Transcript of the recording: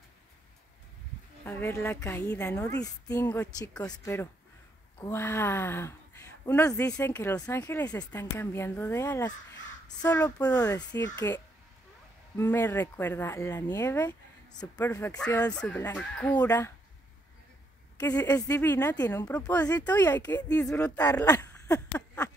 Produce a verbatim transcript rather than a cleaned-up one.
A ver la caída, no distingo, chicos, pero ¡guau! Unos dicen que los ángeles están cambiando de alas. Solo puedo decir que me recuerda la nieve, su perfección, su blancura, que es divina, tiene un propósito y hay que disfrutarla.